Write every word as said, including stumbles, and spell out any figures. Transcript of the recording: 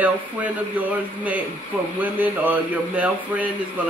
Friend of yours may, for women, or your male friend is gonna